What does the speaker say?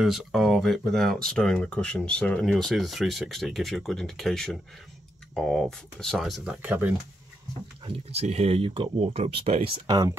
Of it without stowing the cushions. So, and you'll see the 360 gives you a good indication of the size of that cabin. And you can see here you've got wardrobe space and